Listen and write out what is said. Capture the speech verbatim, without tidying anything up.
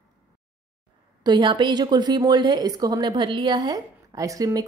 तो यहाँ पे ये जो कुल्फ़ी मोल्ड है इसको हमने भर लिया है ice cream mix.